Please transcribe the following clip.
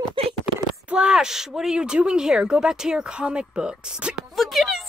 Flash, what are you doing here? Go back to your comic books. Look at his